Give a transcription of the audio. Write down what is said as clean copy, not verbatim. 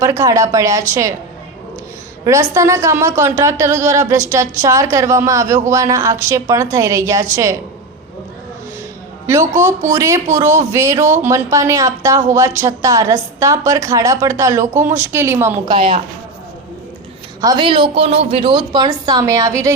પર ખાડા પડ્યા છે. રસ્તાના કામમાં કોન્ટ્રાક્ટરો દ્વારા ભ્રષ્ટાચાર કરવામાં આવ્યો હોવાના આક્ષેપ પણ થઈ રહ્યા છે. લોકો પૂરેપૂરો વેરો મનપાને આપતા હોવા છતાં રસ્તા પર ખાડા પડતા લોકો મુશ્કેલીમાં મુકાયા. હવે લોકોનો વિરોધ પણ સામે આવી રહ્યો.